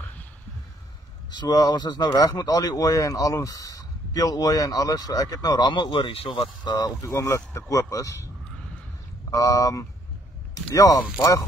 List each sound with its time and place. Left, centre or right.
1.3 s a man's voice: left
2.1 s speech: left
7.0 s speech: left
9.3 s speech: left